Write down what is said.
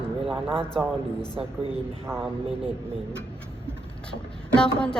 เวลาหน้าจอหรือ Screen Time Management เราควรจะ